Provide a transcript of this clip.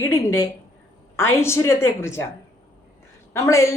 വീടിന്റെ ഐശ്വര്യത്തെക്കുറിച്ചാണ്.